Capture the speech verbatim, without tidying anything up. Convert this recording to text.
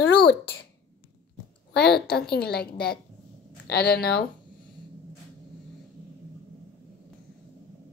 Groot. Why are you talking like that? I don't know.